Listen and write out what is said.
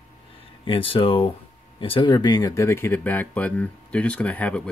And so instead of there being a dedicated back button, they're just going to have it